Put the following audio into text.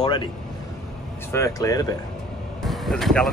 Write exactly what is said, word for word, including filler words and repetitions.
Already. His fur cleared a bit. There's a calendar.